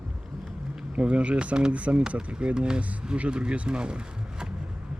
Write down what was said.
Mówią, że jest samiec i samica, tylko jedno jest duże, drugie jest małe.